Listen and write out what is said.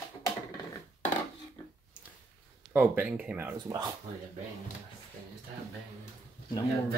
Oh, Bang came out as well. Oh yeah, Bang. Yes, they used to have Bang. No more.